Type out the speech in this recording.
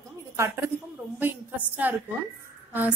இது கட்டுறதுக்கும் ரொம்ப இன்ட்ரெஸ்டாக இருக்கும்.